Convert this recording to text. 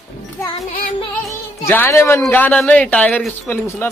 जाने मन गाना नहीं, टाइगर की स्पेलिंग सुना।